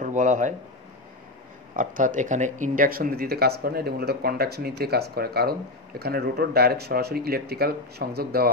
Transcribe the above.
বলা হয়। অর্থাৎ এখানে ইন্ডাকশন নীতিতে কাজ করে না, এটা মূলত কন্ডাকশন নীতিতে কাজ করে, কারণ এখানে রোটর ডাইরেক্ট সরাসরি ইলেকট্রিক্যাল সংযোগ দেওয়া।